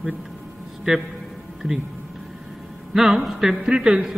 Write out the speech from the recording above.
with step 3. Now step 3 tells